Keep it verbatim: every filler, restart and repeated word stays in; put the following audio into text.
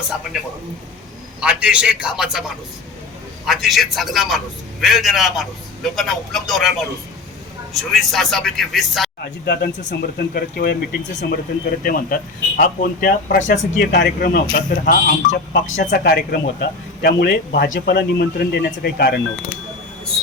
सामान्य म्हणून अतिशय कामाचा माणूस, अतिशय चांगला माणूस, वेळ देणारा माणूस, लोकांना उपलब्ध होणारा माणूस. चोवीस तासापैकी वीस तास. अजितदादांचं समर्थन करत किंवा या मिटिंगचं समर्थन करत ते म्हणतात, हा कोणत्या प्रशासकीय कार्यक्रम नव्हता, तर हा आमच्या पक्षाचा कार्यक्रम होता, त्यामुळे भाजपला निमंत्रण देण्याचं काही कारण नव्हतं.